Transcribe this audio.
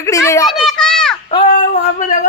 पकड़ी ले यार। ओ वहां पे देखो।